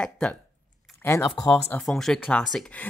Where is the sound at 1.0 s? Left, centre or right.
Left.